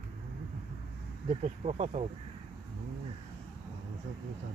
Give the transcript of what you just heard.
De pe suprafața lor. Nu, am lăsat ăsta.